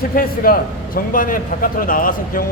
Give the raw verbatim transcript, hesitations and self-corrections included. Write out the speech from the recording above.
펜스가 정반의 바깥으로 나갔을 경우.